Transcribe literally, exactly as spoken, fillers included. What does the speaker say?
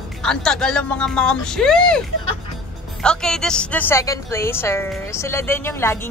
Ang tagal ng mga momshi! Okay, this is the second placer. Sila din yung laging